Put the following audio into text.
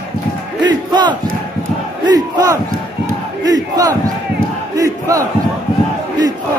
Hitfart! Hitfart! Hitfart! Hitfart! Hitfart!